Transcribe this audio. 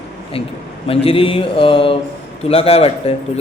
Thank you. Manjiri, तुला काय वाटतंय? तुझं?